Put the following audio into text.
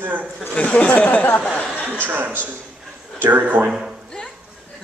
There. Trying to. Dairy Queen.